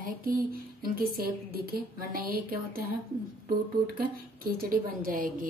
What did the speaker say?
है कि इनकी शेप दिखे, वरना ये क्या होता है टूट टूट कर खिचड़ी बन जाएगी।